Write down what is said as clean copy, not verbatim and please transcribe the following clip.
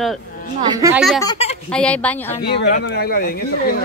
No, allá hay baño. Ah, no. Aquí, verano, en esta.